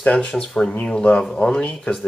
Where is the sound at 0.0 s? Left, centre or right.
Left.